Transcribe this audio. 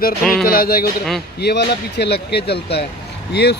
इधर तो नहीं चला जाएगा उधर, ये वाला पीछे लग के चलता है। ये।